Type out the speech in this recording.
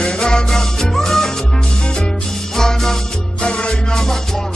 Juana, la reina más.